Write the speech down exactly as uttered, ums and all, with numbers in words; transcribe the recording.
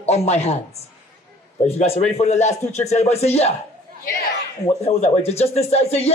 On my hands. But if you guys are ready for the last two tricks, everybody say yeah. Yeah. What the hell was that? Wait, just this side say yeah.